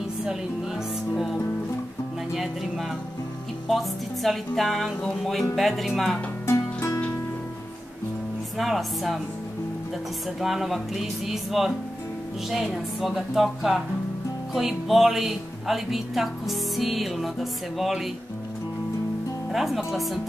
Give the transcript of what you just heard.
Nizali nisko na njedrima i podsticali tango u mojim bedrima. Znala sam da ti sa dlanova klizi izvor, željan svoga toka, koji boli, ali bi i tako silno da se voli. Razmakla sam.